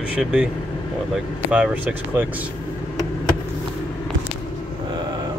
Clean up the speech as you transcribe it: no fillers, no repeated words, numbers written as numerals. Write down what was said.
It should be, what, like 5 or 6 clicks.